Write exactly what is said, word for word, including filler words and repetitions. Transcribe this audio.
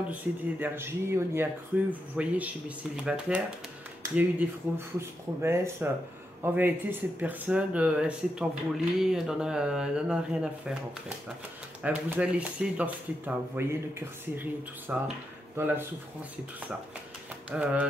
De cette énergie, on y a cru, vous voyez, chez mes célibataires, il y a eu des fausses promesses. En vérité, cette personne, elle s'est envolée, elle n'en a, elle n'en a rien à faire en fait. Elle vous a laissé dans cet état, vous voyez, le cœur serré et tout ça, dans la souffrance et tout ça. Euh,